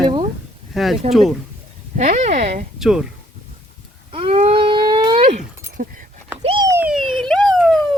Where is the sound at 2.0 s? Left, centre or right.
Right.